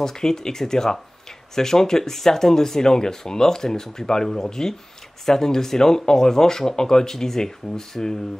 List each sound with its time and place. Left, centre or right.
0.0 s speech: centre